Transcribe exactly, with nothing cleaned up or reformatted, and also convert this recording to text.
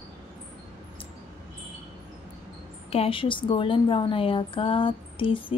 Cashews golden brown అయ్యాక తీసి.